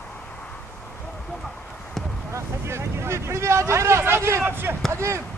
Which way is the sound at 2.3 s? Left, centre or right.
Right.